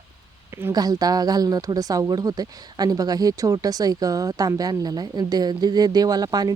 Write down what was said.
घालणं थोडंसं अवघड होतं. आणि बघा, हे छोटंसं एक तांब्या आणलेला आहे, देवाला पाणी.